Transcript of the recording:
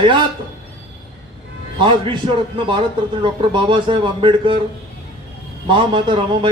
हयात आज विश्वरत्न भारतरत्न डॉक्टर बाबासाहेब आंबेडकर, महामाता रमाबाई.